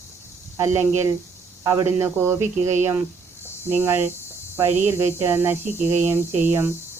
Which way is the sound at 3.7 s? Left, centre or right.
Right.